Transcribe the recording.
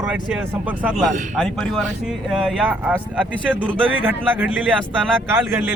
राईटशी संपर्क साधला आणि परिवाराशी या अतिशय दुर्दैवी घटना घडलेली असताना काल घडलेली.